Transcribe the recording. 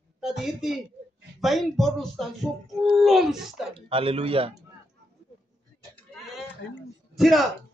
Dat hierdie wynbottels dan so klomp staan. Hallelujah. Sira.